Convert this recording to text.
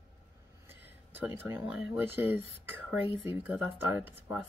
2021, which is crazy because I started this process.